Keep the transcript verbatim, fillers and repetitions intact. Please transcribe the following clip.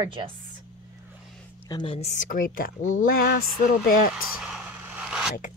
Gorgeous. And then scrape that last little bit like